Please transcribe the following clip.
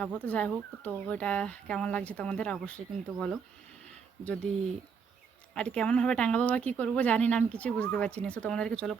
তো যাই হোক, তো এটা কেমন লাগছে তোমাদের অবশ্যই কিন্তু বলো। যদি আর কেমনভাবে টাঙাবো বা কী করবো জানি না, আমি কিছু বুঝতে পারছি না। সো তোমাদেরকে চলো।